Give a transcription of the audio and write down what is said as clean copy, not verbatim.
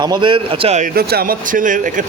আমাদের, আচ্ছা এটা হচ্ছে আমার ছেলের একটা।